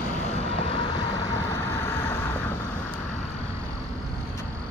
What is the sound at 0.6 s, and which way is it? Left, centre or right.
Vehicle, left.